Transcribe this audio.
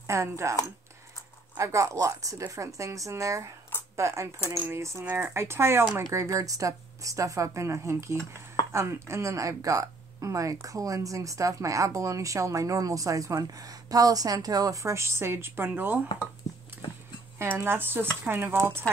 And I've got lots of different things in there, but I'm putting these in there. I tie all my graveyard stuff up in a hanky. And then I've got my cleansing stuff, my abalone shell, my normal size one, Palosanto, a fresh sage bundle. And that's just kind of all tied.